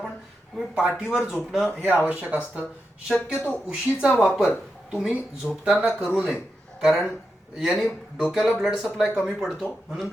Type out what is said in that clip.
पण तुम्ही पाठीवर झोपणं हे आवश्यक असतं. शक्यतो उशीचा वापर तुम्ही झोपताना करू नये, कारण याने डोक्याला ब्लड सप्लाय कमी पडतो, म्हणून.